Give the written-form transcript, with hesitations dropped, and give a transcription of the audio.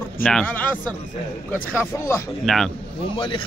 نعم. مع العصر وكتخاف الله. نعم. هما اللي.